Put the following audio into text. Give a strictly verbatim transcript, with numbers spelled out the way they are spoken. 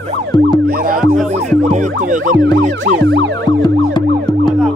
Radiyo zose n'ibitubeshya n'ibiciro.